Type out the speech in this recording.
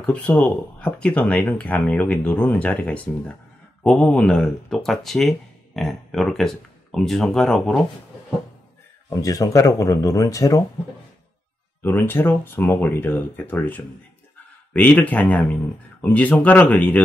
급소 합기도나 이렇게 하면 여기 누르는 자리가 있습니다. 그 부분을 똑같이 이렇게 엄지손가락으로 누른 채로 손목을 이렇게 돌려주면 됩니다. 왜 이렇게 하냐면 엄지손가락을